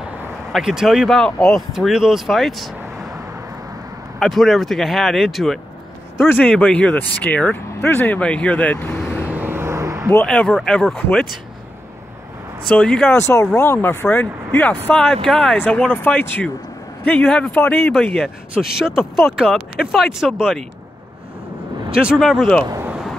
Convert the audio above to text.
I can tell you about all three of those fights. I put everything I had into it. There isn't anybody here that's scared. There isn't anybody here that will ever, ever quit. So you got us all wrong, my friend. You got five guys that want to fight you. Yeah, you haven't fought anybody yet. So shut the fuck up and fight somebody. Just remember though,